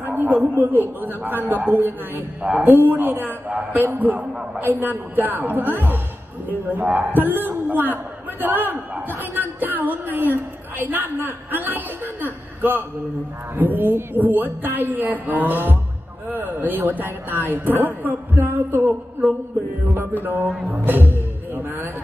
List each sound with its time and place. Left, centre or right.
0.0 s a man's voice: right
6.8 s a man's voice: right
20.0 s a man's voice: right
20.8 s music: right